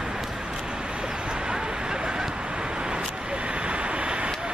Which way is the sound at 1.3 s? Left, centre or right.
Centre.